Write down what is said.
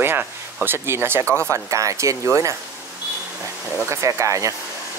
Ha. Hộp sách zin nó sẽ có cái phần cài trên dưới nè, có cái phe cài nha.